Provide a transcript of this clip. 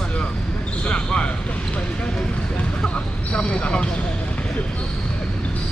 吃了，吃2块了，刚没打到球。